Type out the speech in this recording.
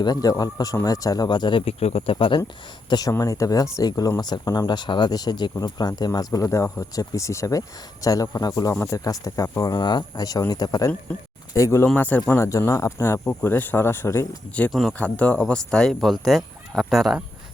যে অল্প সময়ে চাইলেও বাজারে বিক্রি করতে পারেন। তো সম্মানিত ভিউয়ার্স, এইগুলো মাছের পোনা আমরা সারা দেশে যে কোনো প্রান্তে মাছগুলো দেওয়া হচ্ছে পিস হিসাবে। চাইলেও পোনাগুলো আমাদের কাছ থেকে আপনারা আইসাও নিতে পারেন। এইগুলো মাছের পোনার জন্য আপনারা পুকুরে সরাসরি যে কোনো খাদ্য অবস্থায় বলতে আপনারা।